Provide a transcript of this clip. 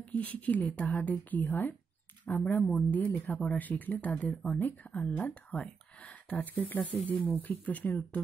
কি শিখিলে তাহাদের কি হয়? আমরা মন দিয়ে লেখাপড়া শিখলে তাদের অনেক আহ্লাদ হয়। তো আজকের ক্লাসে যে মৌখিক প্রশ্নের উত্তর।